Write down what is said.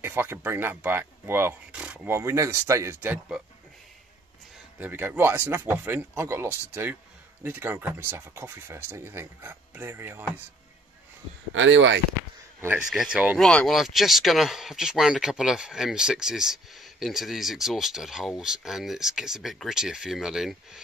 If I could bring that back, well, we know the state is dead, but there we go. Right, that's enough waffling. I've got lots to do. I need to go and grab myself a coffee first, don't you think? That bleary eyes. Anyway, let's get on. Right, well, I've just wound a couple of M6s into these exhausted holes, and it gets a bit gritty a few mil in.